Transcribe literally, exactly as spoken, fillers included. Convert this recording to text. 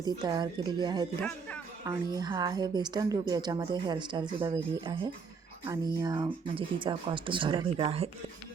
ती तयार केलेली आहे तिला. आणि हा आहे वेस्टर्न लुक, याच्यामध्ये हेअरस्टाईलसुद्धा वेगळी आहे आणि म्हणजे तिचा कॉस्ट्यूमसुद्धा वेगळा आहे.